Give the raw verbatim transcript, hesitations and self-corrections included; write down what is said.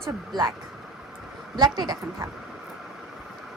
হচ্ছে ব্ল্যাক, ব্ল্যাকটাই দেখেন। হ্যাঁ।